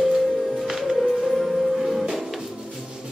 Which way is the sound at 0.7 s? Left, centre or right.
Centre.